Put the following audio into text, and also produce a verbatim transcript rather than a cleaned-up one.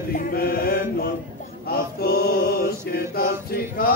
Αυτός και τα ψυχά.